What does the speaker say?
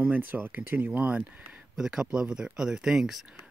So I'll continue on with a couple of other things.